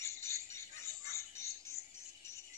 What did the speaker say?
(no speech)